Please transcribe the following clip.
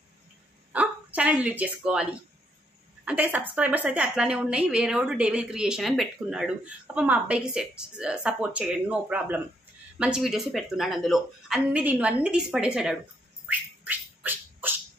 Channel delete చేసుకోవాలి అంతే. Subscribers అయితే అట్లానే ఉన్నాయి. వేరేవాడు డెవిల్ క్రియేషన్ అని పెట్టుకున్నాడు. అప్పుడు మా అబ్బాయికి సపోర్ట్ చేయండి, నో ప్రాబ్లం, మంచి వీడియోస్ పెడుతున్నాడు అందులో. అన్ని దీన్ని అన్నీ తీసి పడేసాడు.